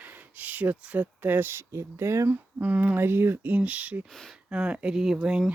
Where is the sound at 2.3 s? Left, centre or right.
Right.